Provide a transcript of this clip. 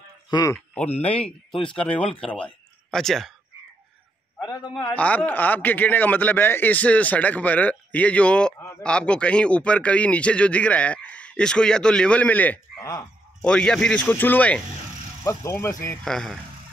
और नहीं तो इसका रेवल करवाए। अच्छा, आपके कहने का मतलब है इस सड़क पर ये जो आपको कहीं ऊपर कहीं नीचे जो दिख रहा है, इसको या तो लेवल में ले, हाँ, और या फिर इसको चुलवाएं, बस दो में से एक। हाँ।